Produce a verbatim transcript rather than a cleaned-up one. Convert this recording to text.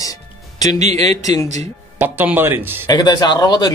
Twenty eight inch, പത്തൊമ്പതര inch, ഏകദേശം അറുപത്.